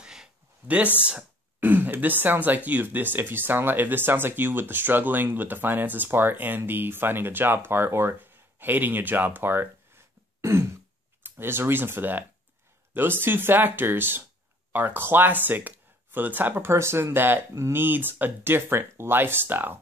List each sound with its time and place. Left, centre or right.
0.0 s a sound: centre
1.0 s speech: right
10.4 s speech: right